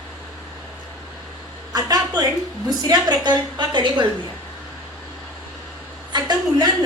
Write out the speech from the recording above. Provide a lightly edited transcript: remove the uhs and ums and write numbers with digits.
आता आपण दुसऱ्या प्रकल्पाकडे वळूया. आता मुलांना.